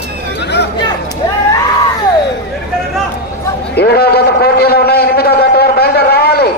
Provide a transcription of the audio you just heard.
ఏడో జత పోటీలో ఉన్న ఎనిమిదో జత వారు బయలుదేరి రావాలి.